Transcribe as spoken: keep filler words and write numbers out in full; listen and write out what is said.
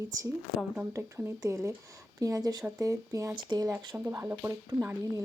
দিচ্ছি। টমেটোটা একটুখানি তেলে পেঁয়াজের সাথে পেঁয়াজ তেল একসঙ্গে ভালো করে একটু নাড়িয়ে নিলাম।